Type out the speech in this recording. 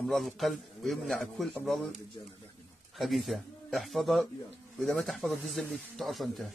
أمراض القلب ويمنع كل أمراض الخبيثة. احفظه، وإذا ما تحفظه الجزء اللي تعرفه أنت.